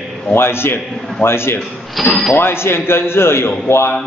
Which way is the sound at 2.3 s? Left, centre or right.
Left.